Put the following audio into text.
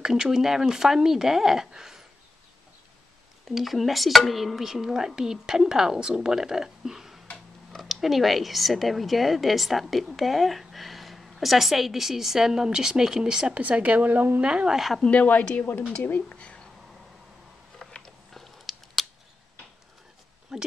Can join there and find me there. And you can message me and we can like be pen pals or whatever. Anyway, so there we go. There's that bit there. As I say, this is I'm just making this up as I go along now. I have no idea what I'm doing. I